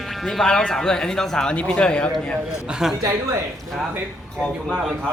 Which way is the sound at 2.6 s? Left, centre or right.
Centre.